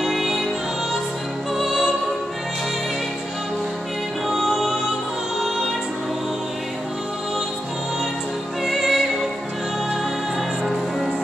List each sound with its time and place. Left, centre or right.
0.0 s music: centre
1.6 s music: centre
4.3 s music: centre
8.6 s music: centre
10.6 s music: centre